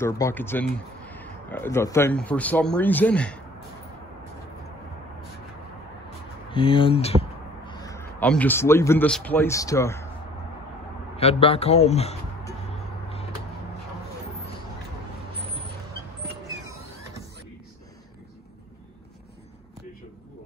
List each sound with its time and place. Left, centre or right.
0.0 s speech: centre
6.5 s speech: centre
11.1 s speech: centre
16.4 s a sound: centre